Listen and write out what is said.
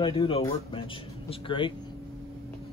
I do to a workbench? It's great.